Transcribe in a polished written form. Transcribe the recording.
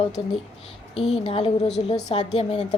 అవుతుంది. ఈ 4 రోజుల్లో సాధ్యమైనంత.